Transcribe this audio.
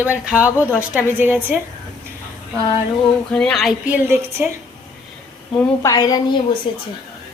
এবার খাওয়াবো, 10টা বেজে গেছে। আর ও ওখানে আইপিএল দেখছে, মোমো পায়রা নিয়ে বসেছে।